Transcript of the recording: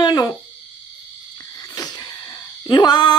Nụ. Nua.